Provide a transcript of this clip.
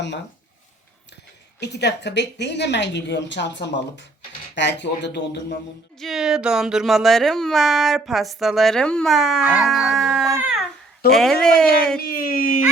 Tamam. 2 dakika bekleyin, hemen geliyorum çantamı alıp. Belki orada dondurma mı? Dondurmalarım var, pastalarım var. Dondurma Evet. gelmiş.